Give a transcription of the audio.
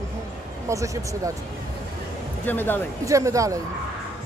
Może się przydać. Idziemy dalej. Idziemy dalej.